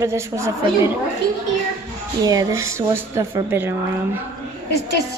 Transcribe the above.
This was a forbidden. Are you working here? Yeah, this was the forbidden room. Is this?